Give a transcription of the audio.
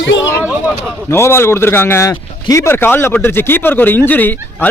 No ball கொடுத்துருக்காங்க. Keeper காலில் பட்டுருச்சு. கீப்பருக்கு ஒரு இன்ஜுரி.